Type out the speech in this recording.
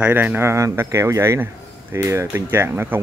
Thấy đây nó đã kéo giấy này, thì tình trạng nó không.